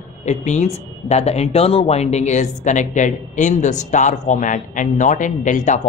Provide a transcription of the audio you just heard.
It means that the internal winding is connected in the star format and not in delta format.